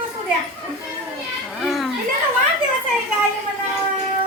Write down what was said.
उद्या. पिल्ल्याचा वाढदिवस आहे काय म्हणा.